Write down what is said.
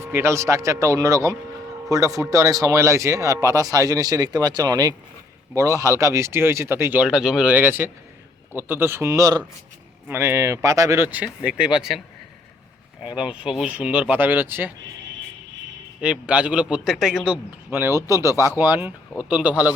Petal স্ট্রাকচারটা অন্যরকম, ফুলটা ফুটতে অনেক সময় লাগছে। আর পাতার সাইজও নিশ্চয়ই দেখতে পাচ্ছেন অনেক বড়। হালকা বৃষ্টি হয়েছে, তাতেই জলটা জমে রয়ে গেছে। অত্যন্ত সুন্দর মানে পাতা বেরোচ্ছে, দেখতেই পাচ্ছেন একদম সবুজ সুন্দর পাতা বেরোচ্ছে। এই গাছগুলো প্রত্যেকটাই কিন্তু মানে অত্যন্ত পাকওয়ান, অত্যন্ত ভালো।